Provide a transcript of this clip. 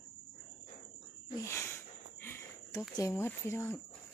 อุ๊ย ตกใจหมดพี่น้อง